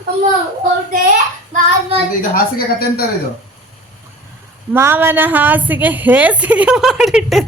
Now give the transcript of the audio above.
ಇದು ಹಾಸಿಗೆ ಕತೆ ಅಂತಾರೆ ಇದು. ಮಾವನ ಹಾಸಿಗೆ ಹೇಸಿಗೆ ಮಾಡಿಟ್ಟಿದ್ದಾರೆ.